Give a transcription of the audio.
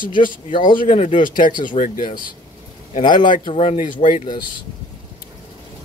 Just all you're going to do is Texas rig this. And I like to run these weightless.